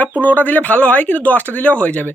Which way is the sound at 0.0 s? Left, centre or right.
Left.